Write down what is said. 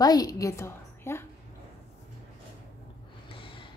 Baik gitu ya.